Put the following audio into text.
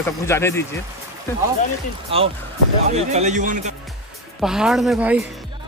सबको जाने दीजिए। आओ, पहले युवा पहाड़ में भाई।